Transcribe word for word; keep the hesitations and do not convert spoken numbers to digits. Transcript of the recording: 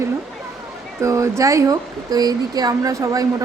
তো যাই হোক, তো এইদিকে আমরা সবাই মোটামুটি।